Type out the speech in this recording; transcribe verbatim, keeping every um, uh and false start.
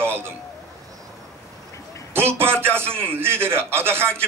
Алдым. Бул партиясынын лидери Адахан.